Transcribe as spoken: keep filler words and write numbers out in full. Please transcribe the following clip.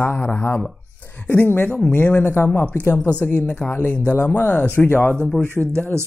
හරහාම. ඉතින් මේක මේ වෙනකම්ම අපි කැම්පස් එකේ ඉන්න කාලේ ඉඳලම ශ්‍රී ජයවර්ධනපුර විශ්වවිද්‍යාලයේ.